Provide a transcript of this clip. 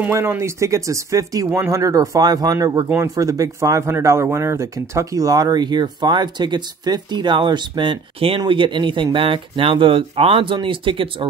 Win on these tickets is 50, 100, or 500. We're going for the big $500 winner, the Kentucky Lottery here. 5 tickets, $50 spent. Can we get anything back? Now, the odds on these tickets are